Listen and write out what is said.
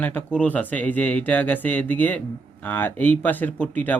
একটা ক্রস আছে, এই যে এইটা গেছে এদিকে, আর এই পাশের পট্টিটা।